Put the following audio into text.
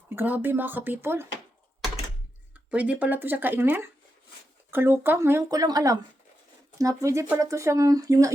Grabe, mga ka-people. Pwede pala to siya kainin. Kaloka, ngayon ko lang alam na pwede pala to siyang, yung